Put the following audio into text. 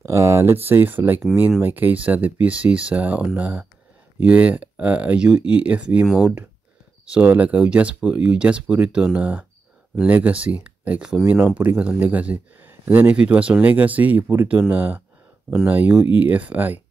Let's say if like me in my case, the PC is on a UEFI mode. So like you just put it on legacy. Like for me now, I'm putting it on legacy. And then if it was on legacy, you put it on a UEFI.